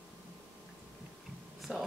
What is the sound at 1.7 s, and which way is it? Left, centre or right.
Speech, centre.